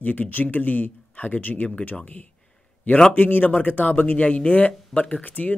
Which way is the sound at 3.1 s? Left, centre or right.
Left.